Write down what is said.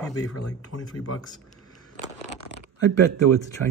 eBay for like 23 bucks. I bet though it's a Chinese.